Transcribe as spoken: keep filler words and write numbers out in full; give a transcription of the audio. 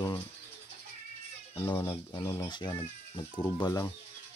Ano, nag ano lang siya, nag nagkurba lang.